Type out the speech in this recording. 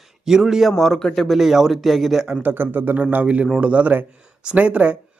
ಈರುಳ್ಳಿಯ ಮಾರುಕಟ್ಟೆ ಬೆಲೆ ಯಾವ ರೀತಿಯಾಗಿದೆ ಅಂತಕ್ಕಂಥದ್ದನ್ನು ನಾವಿಲ್ಲಿ ನೋಡೋದಾದರೆ ಸ್ನೇಹಿತರೆ.